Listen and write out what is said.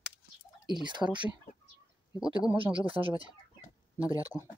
И лист хороший. И вот его можно уже высаживать на грядку.